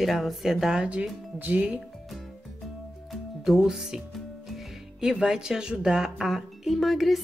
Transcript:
Tirar a ansiedade de doce e vai te ajudar a emagrecer.